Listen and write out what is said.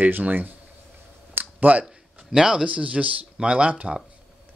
Occasionally. But now this is just my laptop.